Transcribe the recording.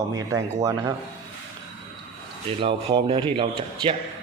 มีแตงกวานะครับ เดี๋ยวเราพร้อมแล้วที่เราจะเจ๊ะ